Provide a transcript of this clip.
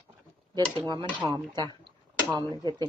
ยายติ๋มว่ามันหอมจ้ะ หอมเลยยายติ๋ม